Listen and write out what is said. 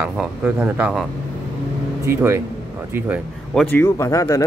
哈，各位看得到哈，鸡腿啊，鸡腿，我几乎把它的那。